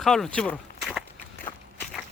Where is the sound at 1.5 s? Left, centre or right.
Left.